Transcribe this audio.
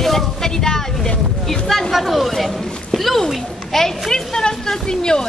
Nella città di Davide, il Salvatore. Lui è il Cristo nostro Signore.